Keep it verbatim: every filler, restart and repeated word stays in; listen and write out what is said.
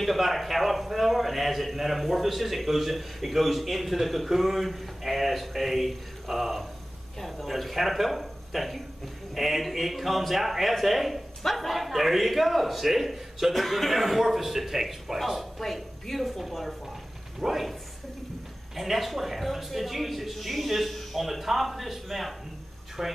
About a caterpillar, and as it metamorphoses, it goes it goes into the cocoon as a uh, Caterpillar. As a caterpillar. Thank you. And it comes out as a butterfly. There you go. See? So there's a metamorphosis that takes place. Oh, wait, beautiful butterfly. Right. And that's what happens to Jesus. Jesus, on the top of this mountain,